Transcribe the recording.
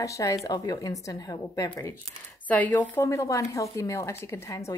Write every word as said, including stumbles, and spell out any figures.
Sachets of your instant herbal beverage. So your Formula One healthy meal actually contains all